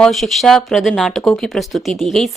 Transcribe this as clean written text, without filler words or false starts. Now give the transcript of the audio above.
और शिक्षाप्रद नाटकों की प्रस्तुति दी गई।